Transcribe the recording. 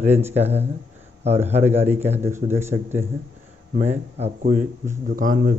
Range का है और हर गाड़ी का है दोस्तों, देख सकते हैं। मैं आपको उस दुकान में।